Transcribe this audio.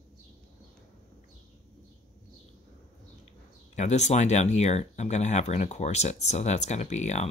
Now this line down here, I'm going to have her in a corset, so that's going to be